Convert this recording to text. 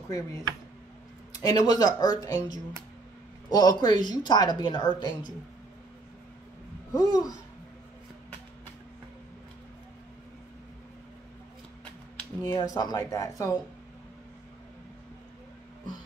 Aquarius. And it was an earth angel. Or Aquarius, you tired of being an earth angel. Whew. Yeah, something like that. So,